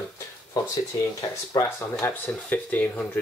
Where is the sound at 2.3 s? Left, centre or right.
Left.